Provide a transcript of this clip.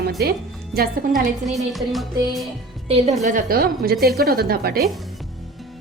मध्ये जास्त पण घालायचं नाही, नाही तरी मग ते तेल धरलं जातं, म्हणजे तेलकट होतात धपाटे.